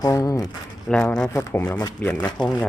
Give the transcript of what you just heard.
ห้องแล้วนะครับผมเรามาเปลี่ยนในห้องใหญ่